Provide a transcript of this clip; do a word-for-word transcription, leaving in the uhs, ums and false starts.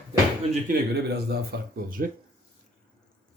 Yani öncekine göre biraz daha farklı olacak.